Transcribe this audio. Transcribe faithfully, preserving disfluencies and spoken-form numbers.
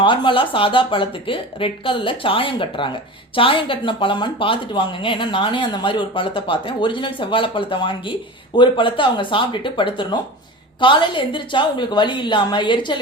நார்மலாக சாதா பழத்துக்கு ரெட் கலரில் சாயம் கட்டுறாங்க. சாயம் கட்டின பழமான்னு பார்த்துட்டு வாங்குங்க. ஏன்னா நானே அந்த மாதிரி ஒரு பழத்தை பார்த்தேன். ஒரிஜினல் செவ்வாழை பழத்தை வாங்கி ஒரு பழத்தை அவங்க சாப்பிட்டுட்டு படுத்துடணும். காலையில் எந்திரிச்சா உங்களுக்கு வலி இல்லாமல் எரிச்சல்.